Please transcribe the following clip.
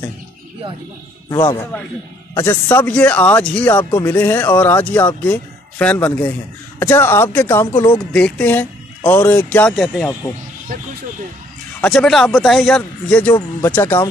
वाह वाह। अच्छा, सब ये आज ही आपको मिले हैं और आज ही आपके फ़ैन बन गए हैं। अच्छा, आपके काम को लोग देखते हैं और क्या कहते हैं आपको? सर, खुश होते हैं। अच्छा बेटा, आप बताएं यार, ये जो बच्चा काम।